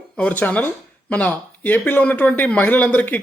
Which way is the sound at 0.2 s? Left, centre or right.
Left.